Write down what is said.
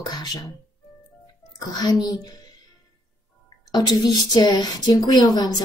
Pokażę. Kochani, oczywiście dziękuję Wam za